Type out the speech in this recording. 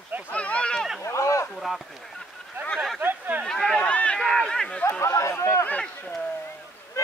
Στο 35 του Ράκου. Κίνηση τώρα με τους παίκτες.